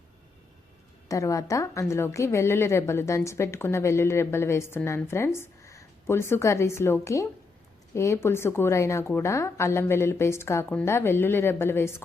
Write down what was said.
తర్వాత అందులోకి వెల్లుల్లి రెబ్బలు, దంచి పెట్టుకున్న వెల్లుల్లి రెబ్బలు వేస్తున్నాను ఫ్రెండ్స్. పులుసు కర్రీస్లోకి ఏ పులుసు కూర అయినా కూడా అల్లం వెల్లుల్లి పేస్ట్ కాకుండా వెల్లుల్లి రెబ్బలు.